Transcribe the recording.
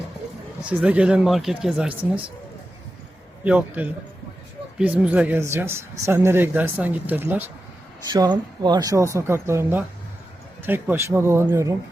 Siz de gelin market gezersiniz. Yok dedi. Biz müze gezeceğiz. Sen nereye gidersen git dediler. Şu an Varşova sokaklarında tek başıma dolanıyorum.